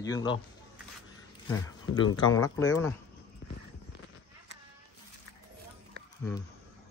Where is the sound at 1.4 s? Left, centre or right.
Centre.